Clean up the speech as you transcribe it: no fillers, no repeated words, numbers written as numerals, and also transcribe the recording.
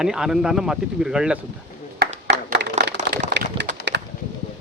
आणि आनंदानं मातीत विरघळल्या सुद्धा.